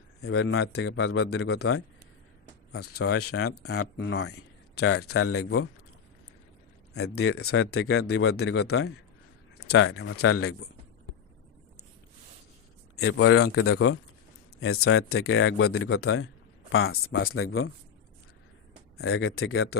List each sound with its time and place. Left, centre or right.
0.2 s a man's voice: left
3.1 s speech: left
4.1 s a man's voice: left
4.8 s speech: left
7.3 s speech: left
9.7 s speech: left
13.0 s speech: left
18.9 s speech: left